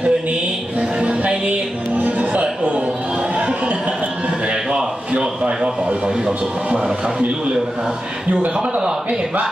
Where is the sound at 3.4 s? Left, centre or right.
Right.